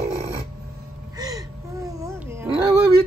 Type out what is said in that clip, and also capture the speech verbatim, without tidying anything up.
I love you. I love you.